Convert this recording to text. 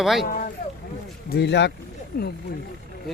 ভাই? 2 লাখ 90।